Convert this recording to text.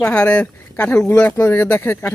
পাহাড়ের কাঁঠালগুলো আপনাদেরকে দেখাই। কাঁঠাল।